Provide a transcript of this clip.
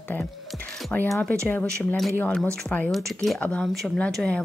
है। और यहाँ पे जो है वो शिमला मेरी ऑलमोस्ट फ्राई हो चुकी है। अब हम शिमला जो है।